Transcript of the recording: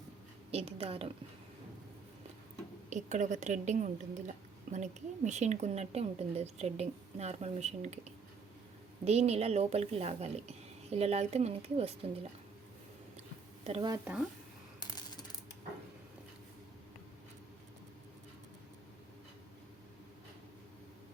ఇది దారం. ఇక్కడ ఒక థ్రెడ్డింగ్ ఉంటుంది, ఇలా మనకి మిషన్కి ఉన్నట్టే ఉంటుంది థ్రెడ్డింగ్ నార్మల్ మిషన్కి. దీన్ని ఇలా లోపలికి లాగాలి. ఇలా లాగితే మనకి వస్తుంది ఇలా. తర్వాత.